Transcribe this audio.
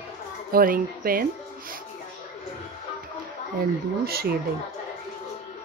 or ink pen and do shading.